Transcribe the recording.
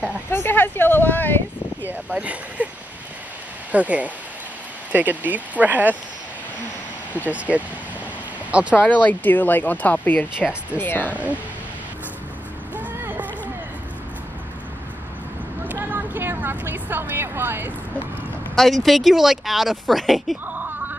Toga has yellow eyes. Yeah, but okay. Take a deep breath. Just get. I'll try to like do like on top of your chest this time. Was that on camera? Please tell me it was. I think you were like out of frame. Aw.